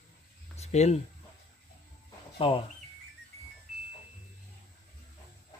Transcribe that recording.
Spin. Power.